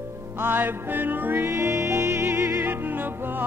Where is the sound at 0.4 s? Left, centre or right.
Right.